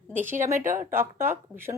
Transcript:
দেশি টমেটো টক টক ভীষণ।